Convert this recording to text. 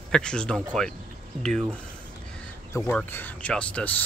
Pictures don't quite do the work justice.